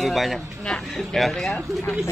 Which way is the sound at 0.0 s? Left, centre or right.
Centre.